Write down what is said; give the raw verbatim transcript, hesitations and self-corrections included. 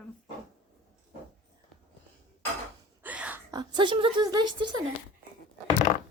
Saçımızı düzleştirsene.